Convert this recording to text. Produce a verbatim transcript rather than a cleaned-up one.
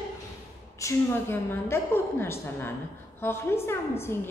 Tushunib olganmanda ko'p narsalarni. Xohlaysanmi senga?